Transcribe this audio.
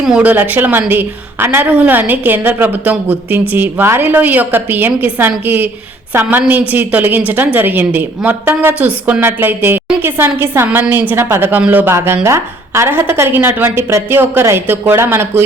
3 లక్షల మంది అనర్హులు అని కేంద్ర ప్రభుత్వం గుర్తించి వారిలో ఈ యొక్క పిఎం కిసాన్కి సంబంధించి తొలగించడం జరిగింది. మొత్తంగా చూసుకున్నట్లయితే పిఎం కిసాన్కి సంబంధించిన పథకంలో భాగంగా అర్హత కలిగినటువంటి ప్రతి ఒక్క రైతు కూడా మనకు